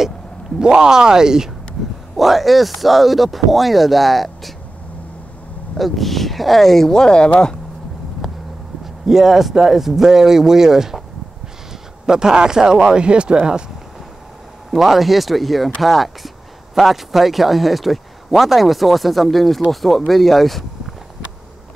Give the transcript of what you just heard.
Why? What is so the point of that? Okay, whatever. Yes, that is very weird. But Pax had a lot of history. It has a lot of history here in Pax. Fact, Fayette County history. One thing was sore since I'm doing these little short videos.